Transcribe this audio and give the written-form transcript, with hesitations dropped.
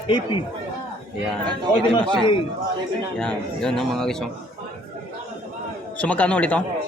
AP. Yan. Audemars Piguet. Yan. Yun, no, mga guys. Oh. So magkano ulit oh?